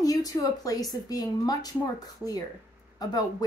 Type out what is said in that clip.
You to a place of being much more clear about